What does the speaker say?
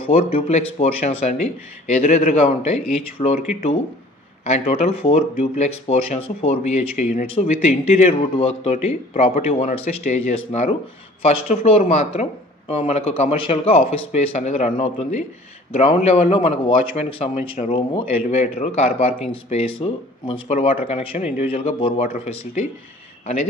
Four duplex portions అండి, ఎదురెదురుగా ఉంటాయి. ఈచ్ ఫ్లోర్కి 2 and total 4 duplex portions, 4 BHK units with interior wood work తోటి ప్రాపర్టీ ఓనర్సే స్టే చేస్తున్నారు. ఫస్ట్ ఫ్లోర్ మాత్రం మనకు కమర్షియల్గా ఆఫీస్ స్పేస్ అనేది రన్ అవుతుంది. గ్రౌండ్ లెవెల్లో మనకు వాచ్మెన్కి సంబంధించిన room, elevator, car parking space, municipal water connection, ఇండివిజువల్గా bore water facility అనేది.